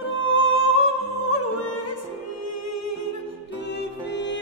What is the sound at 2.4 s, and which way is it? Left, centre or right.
Music, left.